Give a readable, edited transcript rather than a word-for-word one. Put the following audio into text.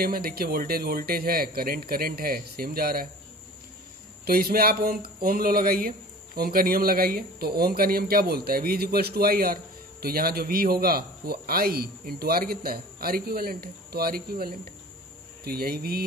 Same है। देखिए voltage voltage है, करंट करंट है, सेम जा रहा है। तो इसमें आप ओम लॉ लगाइए, ओम का नियम लगाइए। तो ओम का नियम क्या बोलता है, V is equals to I R। तो यहाँ जो V होगा वो I into R कितना है, R equivalent है, तो R equivalent, तो यही V।